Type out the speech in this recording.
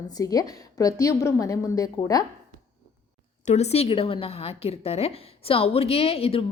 ಮನಸ್ಸಿಗೆ. ಪ್ರತಿಯೊಬ್ಬರು ಮನೆ ಮುಂದೆ ಕೂಡ ತುಳಸಿ ಗಿಡವನ್ನು ಹಾಕಿರ್ತಾರೆ. ಸೊ ಅವ್ರಿಗೆ ಇದ್ರ.